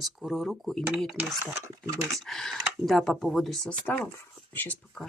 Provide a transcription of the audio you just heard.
Скорую руку имеет место быть. Да, по поводу составов. Сейчас покажу.